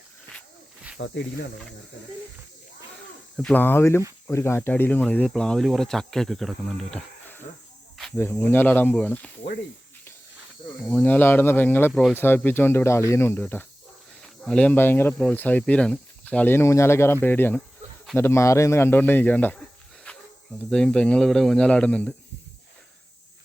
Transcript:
പ്ലാവിലും ഒരു കാറ്റാടിയിലും കൂടെ. ഇത് പ്ലാവിൽ കുറേ ചക്കയൊക്കെ കിടക്കുന്നുണ്ട് കേട്ടോ. ഇത് ഊഞ്ഞാലാടാൻ പോവാണ്. ഊഞ്ഞാലാടുന്ന പെങ്ങളെ പ്രോത്സാഹിപ്പിച്ചുകൊണ്ട് ഇവിടെ അളിയനുണ്ട് കേട്ടോ. അളിയൻ ഭയങ്കര പ്രോത്സാഹിപ്പീരാണ്. പക്ഷെ അളിയൻ ഊഞ്ഞാലെ കയറാൻ പേടിയാണ്. എന്നിട്ട് മാറി നിന്ന് കണ്ടുകൊണ്ട് നിൽക്കേണ്ട. അപ്പോഴത്തേക്കും പെങ്ങളിവിടെ ഊഞ്ഞാലാടുന്നുണ്ട്.